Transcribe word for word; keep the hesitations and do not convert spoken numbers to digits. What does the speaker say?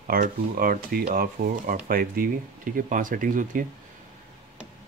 R two, R three, R four, R five दी हुई, ठीक है। पांच सेटिंग्स होती हैं।